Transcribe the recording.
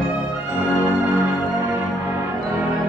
(no speech)